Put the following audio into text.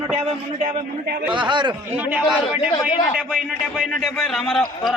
150, 350, 350, 16. 150, 60, 70, 170, 170, 170 Ramarao.